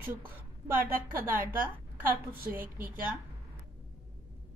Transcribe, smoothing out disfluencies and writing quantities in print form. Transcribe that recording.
Bardak kadar da karpuz suyu ekleyeceğim.